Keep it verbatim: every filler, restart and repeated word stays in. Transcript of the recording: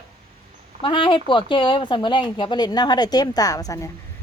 มาหาเฮ็ดปวกเจ้เอ้ยว่าซั่นมื้อแลงเขียวไปเล่นน้ำหาได้เต็มตาว่าซั่นเนี่ย